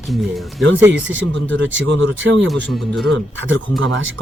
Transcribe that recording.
느낌이에요. 연세 있으신 분들을 직원으로 채용해 보신 분들은 다들 공감하실